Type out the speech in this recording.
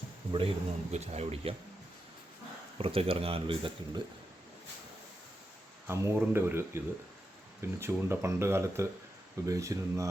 ഇവിടെ ഇരുന്ന് നമുക്ക് ചായ കുടിക്കാം. പുറത്തേക്ക് ഇറങ്ങാനുള്ള ഇതൊക്കെ ഉണ്ട്. അമൂറിന്റെ ഒരു ഇത്, പിന്നെ ചൂണ്ട, പണ്ട് കാലത്ത് ഉപയോഗിച്ചിരുന്ന.